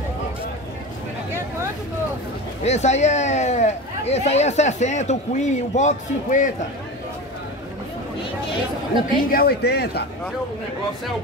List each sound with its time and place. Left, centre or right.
2.6 s speech: left
9.3 s speech: left